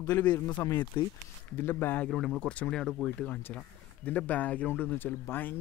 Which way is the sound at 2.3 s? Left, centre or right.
Left.